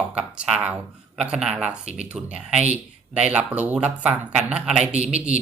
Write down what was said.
กับชาวลัคนาราศีมิถุนเนี่ยให้ได้รับรู้รับฟังกันนะอะไรดีไม่ดี